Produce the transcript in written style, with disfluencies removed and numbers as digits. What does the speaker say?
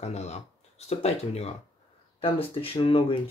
Канала. Вступайте в него. Там достаточно много.